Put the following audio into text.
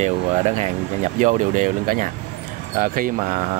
Đều đơn hàng nhập vô đều đều luôn cả nhà. Khi mà.